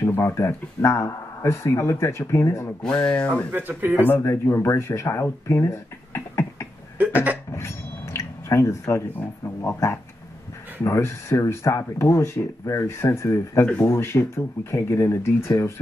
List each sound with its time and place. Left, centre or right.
0.0 s speech: left
3.1 s speech: left
3.5 s a man's voice: right
4.2 s speech: left
7.5 s a sound: left
9.4 s speech: left